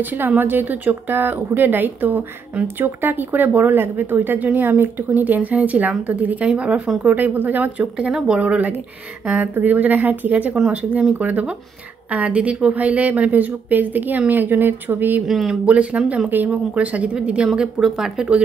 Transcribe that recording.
ছিল আমার যেহেতু চোখটা হুডেড I, তো চোখটা কি করে বড় লাগবে, তো ওইটার জন্যই আমি একটুখানি টেনশানে ছিলাম। তো দিদিকে আমি বারবার ফোন করে ওটাই বলতাম যে আমার চোখটা যেন বড় বড় লাগে। তো দিদি বলছে হ্যাঁ ঠিক আছে, কোনো অসুবিধা আমি করে দেবো। আর দিদির প্রোফাইলে মানে ফেসবুক পেজ দেখি আমি একজনের ছবি বলেছিলাম যে আমাকে এইরকম করে সাজিয়ে দেবে। দিদি আমাকে পুরো পারফেক্ট ওই।